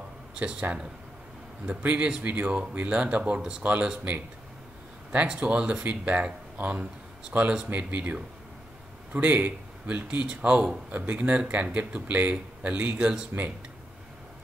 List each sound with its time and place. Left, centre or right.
0.4 s speech: right
2.0 s speech: centre
5.3 s speech: centre
5.9 s speech: right
6.2 s speech: centre
7.6 s speech: right
10.9 s speech: right